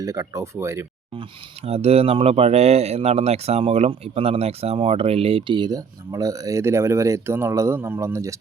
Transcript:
Cut off വരും. അത് നമ്മൾ പഴയ നടന്ന എക്സാമുകളും ഇപ്പം നടന്ന എക്സാമുമായിട്ട് റിലേറ്റ് ചെയ്ത് നമ്മൾ ഏത് ലെവൽ വരെ എത്തുമെന്നുള്ളത് നമ്മളൊന്ന് ജസ്റ്റ്.